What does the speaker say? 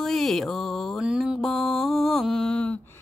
យអូននឹងបង។